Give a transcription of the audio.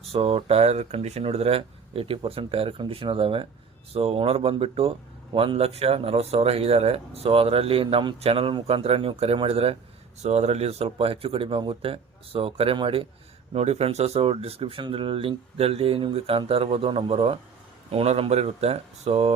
So tyre condition ನೋಡಿದ್ರೆ 80% tyre condition ಅದಾವೆ. So owner ಬಂದುಬಿಟ್ಟು 1,40,000 ಹೇಳಿದ್ದಾರೆ. ಸೊ ಅದರಲ್ಲಿ ನಮ್ಮ ಚಾನಲ್ ಮುಖಾಂತರ ನೀವು ಕರೆ ಮಾಡಿದರೆ, ಸೊ ಅದರಲ್ಲಿ ಸ್ವಲ್ಪ ಹೆಚ್ಚು ಕಡಿಮೆ ಆಗುತ್ತೆ. ಸೊ ಕರೆ ಮಾಡಿ ನೋಡಿ friends. So description ಲಿಂಕ್ದಲ್ಲಿ ನಿಮಗೆ ಕಾಣ್ತಾ ಇರ್ಬೋದು number, owner number ಇರುತ್ತೆ. ಸೊ.